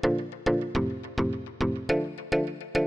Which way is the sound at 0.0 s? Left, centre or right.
Centre.